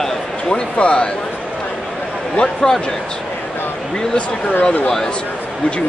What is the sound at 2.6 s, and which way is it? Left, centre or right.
Speech, centre.